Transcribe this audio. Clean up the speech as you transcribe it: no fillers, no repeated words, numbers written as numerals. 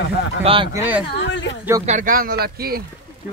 Van a creer. Yo cargándola aquí.